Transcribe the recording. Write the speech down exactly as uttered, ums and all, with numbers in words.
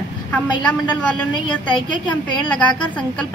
हम महिला मंडल वालों ने यह तय किया कि हम पेड़ लगाकर संकल्प।